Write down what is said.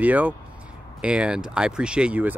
Video, and I appreciate you as